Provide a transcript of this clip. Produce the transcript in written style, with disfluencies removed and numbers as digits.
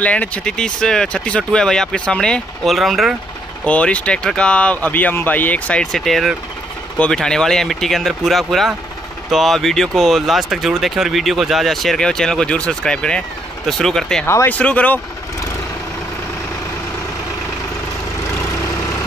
Land 3602 है भाई आपके सामने ऑलराउंडर। और इस ट्रैक्टर का अभी हम भाई एक साइड से टायर को बिठाने वाले हैं मिट्टी के अंदर पूरा पूरा। तो आप वीडियो को लास्ट तक जरूर देखें और वीडियो को ज़्यादा शेयर करें और चैनल को जरूर सब्सक्राइब करें। तो शुरू करते हैं। हाँ भाई शुरू करो।